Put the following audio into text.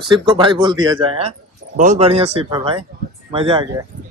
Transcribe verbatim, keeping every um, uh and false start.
Ship को भाई बोल दिया जाए, हैं? बहुत बढ़िया शिप है भाई, मजा आ गया।